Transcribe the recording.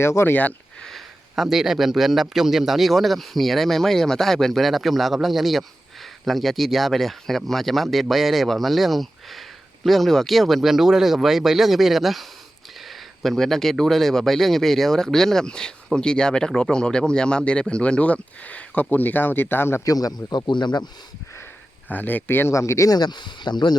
ดี๋ยวก็อนุญาต อัปเดตให้เพื่อนๆรับชมเตรียมเท่านี้ก่อนนะครับมีอะไรใหม่ๆมาใต้เพื่อนๆได้รับชมแล้วครับหลังจากนี้ครับ หลังจากฉีดยาไปเลยนะครับมาจะมาอัปเดตใบอะไรว่ามันเรื่องหรือว่าเกี้ยวเพื่อนๆดูได้เลยกับใบเรื่องอย่างพี่นะครับนะ เพื่อนๆสังเกตดูได้เลยว่าใบเรื่องอย่างพี่เดี๋ยวรักเดือนนะครับผมฉีดยาไปทักรอบลงรอบเดี๋ยวผมจะมาอัปเดตให้เพื่อนๆดูครับขอบคุณที่เข้ามาติดตามรับชมครับขอบคุณสำหรับ แลกเปลี่ยนความคิดเห็นกันครับตำรวจ